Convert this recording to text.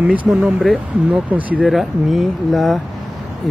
Mismo nombre no considera ni la